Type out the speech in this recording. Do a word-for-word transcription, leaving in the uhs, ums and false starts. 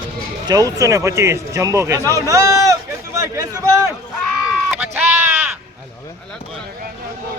ચૌદસો ને પચીસ જમ્બો કેસર. કેશુભાઈ, કેશુભાઈ.